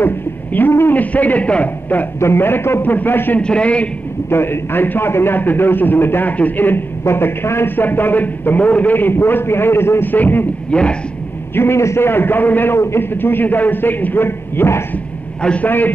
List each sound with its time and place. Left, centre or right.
0.0 s a man's voice: left
2.1 s a man's voice: left
3.3 s a man's voice: centre
4.3 s a man's voice: left
11.5 s a man's voice: left
15.4 s a man's voice: centre